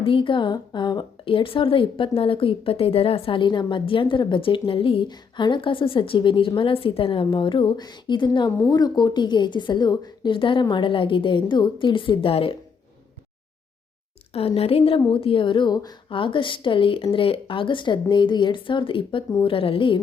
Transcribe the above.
ಇದೀಗ 2024-25ರ ಸಾಲಿನ ಮಧ್ಯಂತರ ಬಜೆಟ್ನಲ್ಲಿ ಹಣಕಾಸು ಸಚಿವೆ ನಿರ್ಮಲಾ ಸೀತಾರಾಮನ್ ಅವರು ಇದನ್ನು 3 ಕೋಟಿಗೆ ಹೆಚ್ಚಿಸಲು ನಿರ್ಧಾರ ಮಾಡಲಾಗಿದೆ ಎಂದು ತಿಳಿಸಿದ್ದಾರೆ. ನರೇಂದ್ರ ಮೋದಿಯವರು ಆಗಸ್ಟಲ್ಲಿ, ಅಂದರೆ ಆಗಸ್ಟ್ 15, 2023ರಲ್ಲಿ.